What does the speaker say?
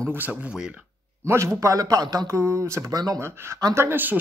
Vous voyez là. Moi, je ne vous parle pas en tant que simplement un homme, hein. En tant que